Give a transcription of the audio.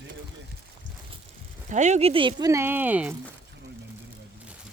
다육이도 예쁘네.